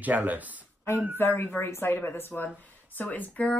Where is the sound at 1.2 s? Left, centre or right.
Left.